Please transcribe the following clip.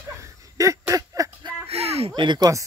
Ele consegue.